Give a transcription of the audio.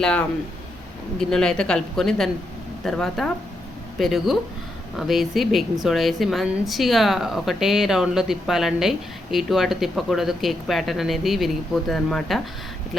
ఇలా గిన్నెలో అయితే కలుపుకొని దాని తర్వాత పెరుగు వేసి బేకింగ్ సోడా వేసి మంచిగా ఒకటే రౌండ్లో తిప్పాలండి. ఇటు అటు తిప్పకూడదు, కేక్ ప్యాటర్న్ అనేది విరిగిపోతుంది అనమాట. ఇట్లా.